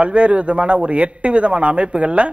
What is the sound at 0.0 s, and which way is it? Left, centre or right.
A man's voice, right.